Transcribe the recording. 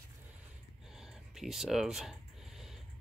Piece of